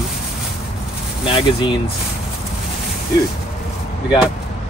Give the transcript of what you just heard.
Magazines. Dude, we got